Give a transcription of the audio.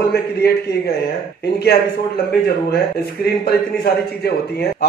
में क्रिएट किए गए हैं। इनके एपिसोड लंबे जरूर हैं, स्क्रीन पर इतनी सारी चीजें होती हैं।